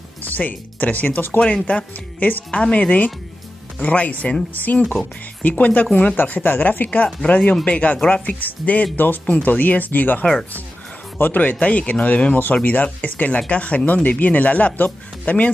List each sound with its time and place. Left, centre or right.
0.2 s speech: left
1.4 s speech: left
2.5 s speech: left
6.1 s speech: left
11.6 s speech: left